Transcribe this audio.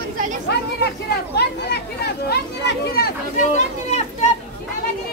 10 lira kiraz, 10 lira kiraz, 10 lira kiraz. 10 lira yaptım.